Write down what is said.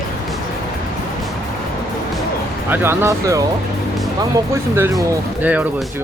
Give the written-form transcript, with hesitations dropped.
아직 안 나왔어요. 빵 먹고 있으면 되지 뭐. 네, 여러분, 지금.